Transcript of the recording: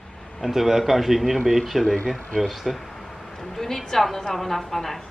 En terwijl kan Jean hier een beetje liggen, rusten. Ik doe niets anders dan vanaf vandaag.